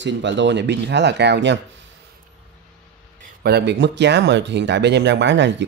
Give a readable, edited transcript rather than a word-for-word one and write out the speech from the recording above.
Và lô này pin khá là cao nha. Và đặc biệt mức giá mà hiện tại bên em đang bán này chỉ.